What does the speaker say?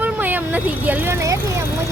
એમ નથી ગયા, લ્યો ને, એટલી એમ મજા.